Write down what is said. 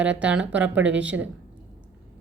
കാലത്താണ് പുറപ്പെടുവിച്ചത്.